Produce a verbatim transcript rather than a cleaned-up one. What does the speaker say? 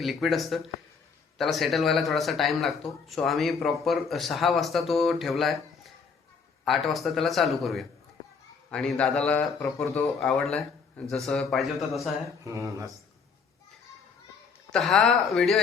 Liquid असतं, त्याला settle व्हायला थोडासा टाईम लागतो. सो आम्ही प्रॉपर सहा वाजता तो ठेवला आहे, आठ वाजता त्याला चालू करूया. आणि दादाला प्रॉपर तो आवडला आहे, जसं पाहिजे होता तसा आहे. हम्म, मस्त. तर हा व्हिडिओ.